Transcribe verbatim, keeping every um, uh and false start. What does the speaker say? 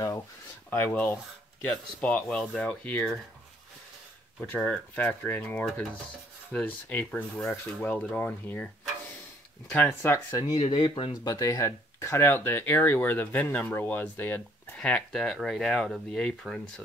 So I will get the spot welds out here, which aren't factory anymore because those aprons were actually welded on here. It kind of sucks. I needed aprons, but they had cut out the area where the V I N number was. They had hacked that right out of the apron, so